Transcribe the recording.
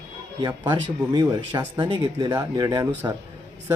या पार्श्वभूमीवर शासनाने घेतलेल्या निर्णयानुसार.